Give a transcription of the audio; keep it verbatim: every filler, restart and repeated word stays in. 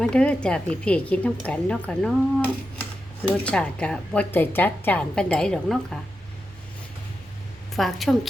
มาเด้อจ้าพี่ๆกินนำกันเนาะค่ะเนาะ รสชาติก็บ่ใจจัดจ้านปานใดดอกเนาะค่ะ ฝากช่อง